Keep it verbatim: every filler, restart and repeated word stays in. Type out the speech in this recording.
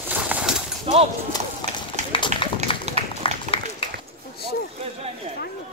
Stop! Ostrzeżenie.